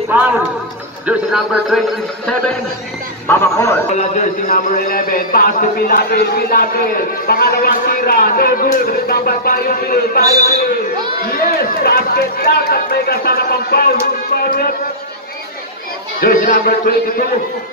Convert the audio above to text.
Foul. Jersey number 27, Mama Call. Jersey number 11, pass to Pilapil, Pilapil. Pangalawang tira, no good. Rebound by Payo Pilil, Payo Pilil. Yes, basket count at may kasama pang foul. Jersey number 22.